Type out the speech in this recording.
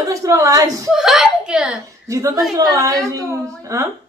Tantas trollagens. De tantas trollagens. Hã?